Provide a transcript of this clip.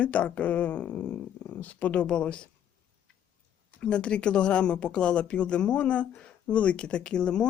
І так сподобалось. На 3 кілограми поклала пів лимона, великий такий лимон.